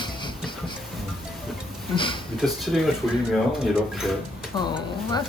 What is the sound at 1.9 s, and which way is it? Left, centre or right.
Speech, centre.